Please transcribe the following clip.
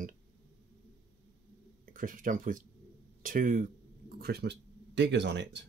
A Christmas jumper with two Christmas diggers on it.